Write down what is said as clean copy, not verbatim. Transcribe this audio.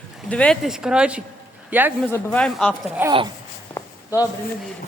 Дивитись, коротше, як ми забиваємо автора. Добре, не буду.